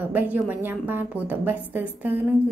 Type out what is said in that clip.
បេះយកមកញ៉ាំបាន ព្រោះតែបេះស្ទើស្ទើហ្នឹង។